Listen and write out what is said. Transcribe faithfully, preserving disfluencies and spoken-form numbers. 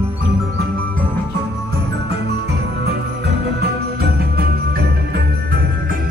(no speech)